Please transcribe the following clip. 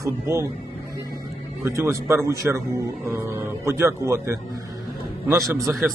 Футбол. Хотілося в першу чергу подякувати нашим захисникам.